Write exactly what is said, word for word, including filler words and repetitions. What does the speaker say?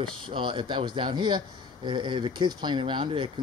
Uh, if that was down here, if a kid's playing around it, it can.